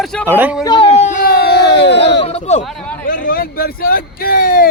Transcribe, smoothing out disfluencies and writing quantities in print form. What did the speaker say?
അവിടെ.